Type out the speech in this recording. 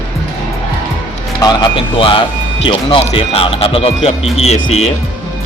เรานะครับเป็นตัวผิวข้างนอกสีขาวนะครับ แล้วก็เคลือบ PE สี